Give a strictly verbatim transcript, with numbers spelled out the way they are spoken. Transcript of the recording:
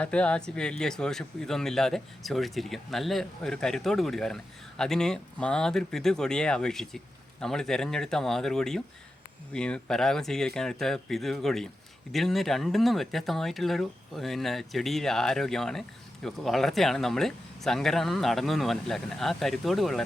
അത് ആ വലിയ ശോഷ ഇതൊന്നുമില്ലാതെ ശോഷിച്ചിരിക്കും. നല്ല ഒരു കരുത്തോടു കൂടി വരുന്നത്. അതിന് മാതൃ പിതൃ കൊടിയെ അപേക്ഷിച്ച് നമ്മൾ തിരഞ്ഞെടുത്ത മാതൃകൊടിയും ഈ പരാഗം സ്വീകരിക്കാനെടുത്ത പിതൃകൊടിയും ഇതിൽ നിന്ന് രണ്ടിനും വ്യത്യസ്തമായിട്ടുള്ളൊരു പിന്നെ ചെടിയിലെ ആരോഗ്യമാണ്, വളർച്ചയാണ് നമ്മൾ സങ്കരണം നടന്നു എന്ന് മനസ്സിലാക്കുന്നത്. ആ കരുത്തോട് വളർ.